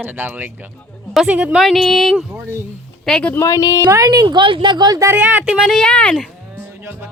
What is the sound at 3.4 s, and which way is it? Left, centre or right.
Speech, left.